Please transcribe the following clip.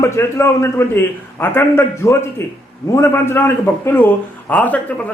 చేతిలో ఉన్నటువంటి అఖండ జ్యోతికి నూనె పంచడానికి భక్తులు ఆసక్తి.